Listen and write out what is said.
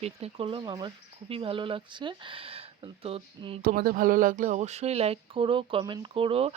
Picnic করলাম, আমার খুবই ভালো লাগছে। তো তোমাদের ভালো লাগলে অবশ্যই লাইক করো, কমেন্ট করো।